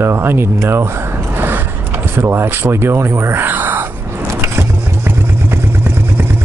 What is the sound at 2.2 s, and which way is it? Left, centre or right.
Speech, right.